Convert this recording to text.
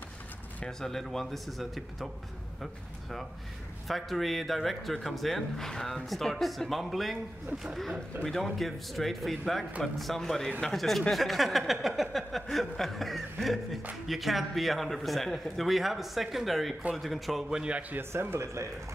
Here's a little one. This is a Tippitop. Look, so factory director comes in and starts mumbling. We don't give straight feedback, but somebody, no, just you can't be 100%. We have a secondary quality control when you actually assemble it later.